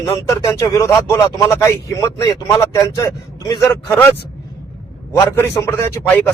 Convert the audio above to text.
नंतर त्यांच्या विरोधात बोला. तुम्हाला काही हिंमत नाही. तुम्हाला त्यांचं, तुम्ही जर खरंच वारकरी संप्रदायाची पाईक.